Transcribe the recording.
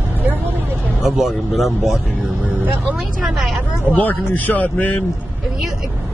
You're holding the camera. I'm blocking, but I'm blocking your mirror. The only time I ever I'm blocking your shot, man. If you.